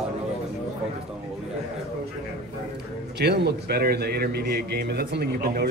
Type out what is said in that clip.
Noise, and we were focused on what we had to do. Jalen looked better in the intermediate game. Is that something you've been noticing?